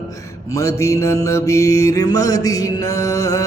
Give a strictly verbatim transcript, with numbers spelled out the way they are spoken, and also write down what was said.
Medina নবীর Medina.